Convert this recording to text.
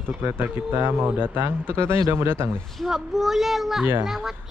Itu kereta kita mau datang. Itu keretanya udah mau datang nih. Nggak boleh lah lewat.